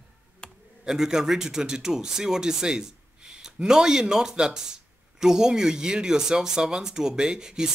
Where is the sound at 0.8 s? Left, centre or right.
Centre.